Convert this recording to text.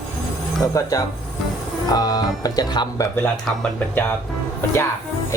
แล้วก็จะ มันจะทำแบบเวลาทำมันยาก